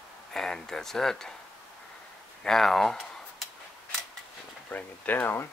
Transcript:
And that's it. Now, bring it down.